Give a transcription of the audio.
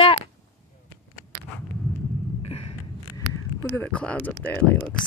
That. Look at the clouds up there, they look